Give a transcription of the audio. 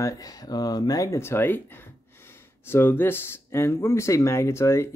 Magnetite. So this, and when we say magnetite,